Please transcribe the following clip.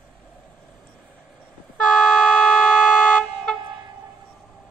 (no speech)